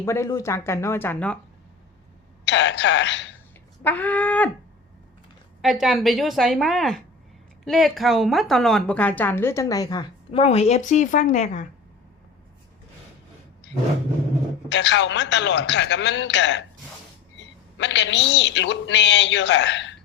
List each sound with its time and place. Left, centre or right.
0.0 s speech: centre
2.5 s a woman's voice: left
3.8 s speech: centre
5.6 s a woman's voice: centre; by 11.6 s left
14.7 s a woman's voice: left
17.7 s a woman's voice: left